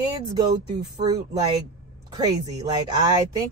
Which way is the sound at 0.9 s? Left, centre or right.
Centre.